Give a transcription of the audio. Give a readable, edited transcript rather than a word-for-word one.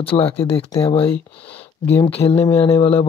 चला के देखते हैं भाई, गेम खेलने में आने वाला।